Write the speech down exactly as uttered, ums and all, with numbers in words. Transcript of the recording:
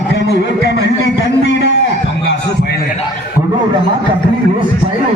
ஊக்கம் அள்ளி தந்திட. தொங்காசு பயலுகடா. கொடூரமா கப்ளிங் ரோஸ் பயல.